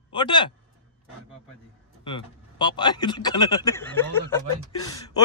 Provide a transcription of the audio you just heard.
उठ। पापा जी। पापा धक्का लगा दे।